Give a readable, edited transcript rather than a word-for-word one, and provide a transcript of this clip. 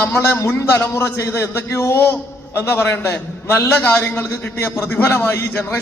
നമ്മളെ മുൻ തലമുറ ചെയ്ത എന്തൊക്കെയോ, എന്താ പറയണ്ടേ, നല്ല കാര്യങ്ങൾക്ക് കിട്ടിയ പ്രതിഫലമായി ഈ ജനറേഷൻ.